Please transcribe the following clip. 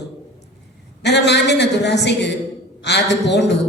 ನರಮಾನ್ಯನ ದುರಾಸೆಗೆ ಆದು ಪೋಂಡು.